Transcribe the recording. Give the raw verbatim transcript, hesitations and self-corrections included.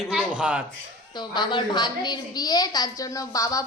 ভাত। তো বাবার ভাগ্নির বিয়ে, তার জন্য বাবা।